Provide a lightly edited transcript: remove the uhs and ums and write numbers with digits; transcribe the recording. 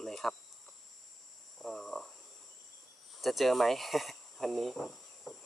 เลยครับ จะเจอไหม วันนี้